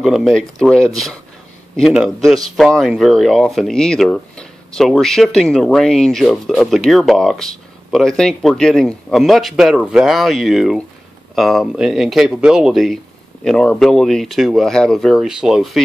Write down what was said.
Going to make threads, you know, this fine very often either. So we're shifting the range of the gearbox, but I think we're getting a much better value and capability in our ability to have a very slow feed.